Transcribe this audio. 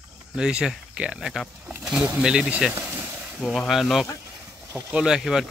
দেখিছে কেনেকা মুখ মেলি দিছে, ভয়ানক। সকলোৱে আশীৰ্বাদ।